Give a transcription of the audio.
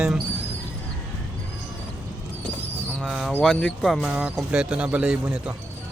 Mga 1 week pa, mga kompleto na balahibo nito.